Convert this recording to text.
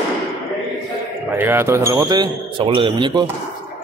Va a llegar a todo ese rebote, esa bola de muñeco.